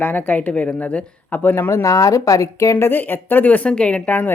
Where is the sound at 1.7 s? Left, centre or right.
Left.